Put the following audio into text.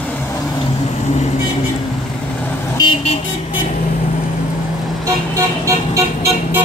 (no speech)